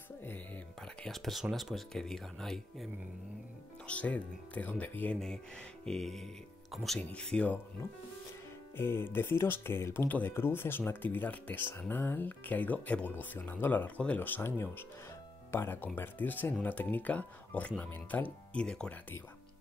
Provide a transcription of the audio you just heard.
Para aquellas personas pues que digan, ay, no sé de dónde viene, cómo se inició, ¿no? Deciros que el punto de cruz es una actividad artesanal que ha ido evolucionando a lo largo de los años para convertirse en una técnica ornamental y decorativa.